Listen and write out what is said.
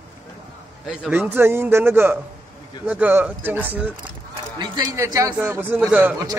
林正英的那个僵尸。林正英的僵尸不是那个。